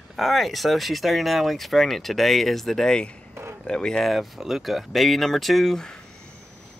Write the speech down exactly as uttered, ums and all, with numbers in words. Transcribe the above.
All right, so she's thirty-nine weeks pregnant. Today is the day that we have Luca. Baby number two.